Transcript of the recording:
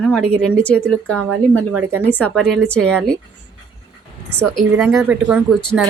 వాడికి రెండు చేతులకు కావాలి, మళ్ళీ వాడికి అన్ని సపర్యలు చేయాలి. సో ఈ విధంగా పెట్టుకొని కూర్చున్నారు.